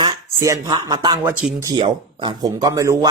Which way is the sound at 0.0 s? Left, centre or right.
Centre.